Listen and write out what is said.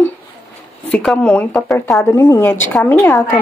Fica muito apertado em mim, é de caminhar também.